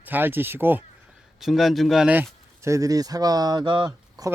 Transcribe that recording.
잘 지시고 중간중간에 저희들이 사과가